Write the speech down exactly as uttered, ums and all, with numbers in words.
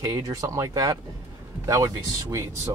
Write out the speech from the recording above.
Cage or something like that. That would be sweet. So.